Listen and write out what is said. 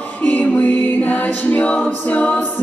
И мы начнем все.